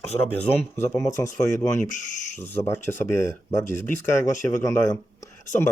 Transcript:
Zrobię zoom za pomocą swojej dłoni. Zobaczcie sobie bardziej z bliska, jak właśnie wyglądają. Są